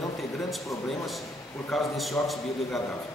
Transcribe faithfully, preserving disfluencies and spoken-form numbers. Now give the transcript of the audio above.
Ter grandes problemas por causa desse óxido biodegradável.